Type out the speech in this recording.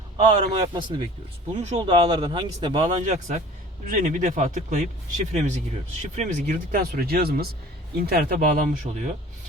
Ağ arama yapmasını bekliyoruz. Bulmuş olduğu ağlardan hangisine bağlanacaksak üzerine bir defa tıklayıp şifremizi giriyoruz. Şifremizi girdikten sonra cihazımız internete bağlanmış oluyor.